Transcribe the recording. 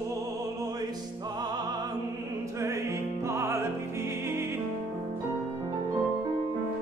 Solo istante i palpiti.